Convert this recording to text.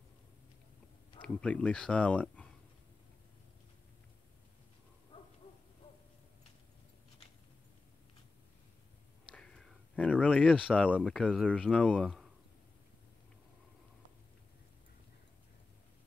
Completely silent. And it really is silent because there's no